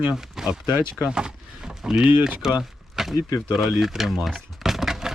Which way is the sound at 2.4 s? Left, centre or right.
Centre.